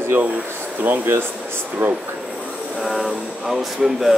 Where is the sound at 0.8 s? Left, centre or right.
Right.